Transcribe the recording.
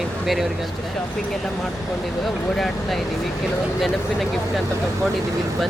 ಬೇರೆಯವ್ರಿಗೆ ಅಂತ. ಶಾಪಿಂಗ್ ಎಲ್ಲ ಮಾಡ್ಕೊಂಡು ಇವಾಗ ಓಡಾಡ್ತಾ ಇದ್ದೀವಿ. ಕೆಲವೊಂದು ನೆನಪಿನ ಗಿಫ್ಟ್ ಅಂತ ತಗೊಂಡಿದ್ದೀವಿ ಇಲ್ಲಿ ಬಂದು.